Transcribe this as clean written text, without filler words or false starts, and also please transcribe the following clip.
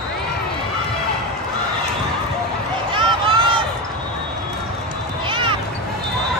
Good job, Oz! Yeah!